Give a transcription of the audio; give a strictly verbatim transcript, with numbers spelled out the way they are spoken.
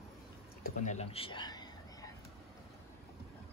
Ito ko na lang siya. Ayan.